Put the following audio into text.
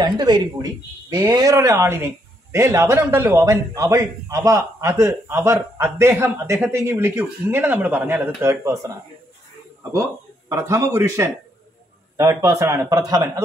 രണ്ടുപേരും കൂടി വേറൊരാളിനെ, ദേ ലവനുണ്ടല്ലോ, അവൻ, അവൾ, അവ, അത്, അവർ, അദ്ദേഹം, അദ്ദേഹത്തെ ഇങ്ങ് വിളിക്കൂ, ഇങ്ങനെ നമ്മൾ പറഞ്ഞാൽ അത് തേർഡ് പേഴ്സൺ ആണ്. അപ്പോ പ്രഥമ പുരുഷൻ തേർഡ് പേഴ്സൺ ആണ്, പ്രഥമൻ. അത്.